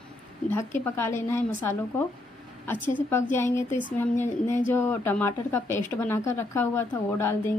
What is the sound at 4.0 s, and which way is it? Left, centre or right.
A woman's voice, centre.